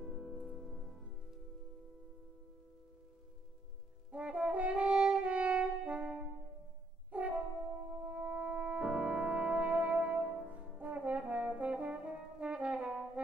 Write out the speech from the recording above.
(no speech)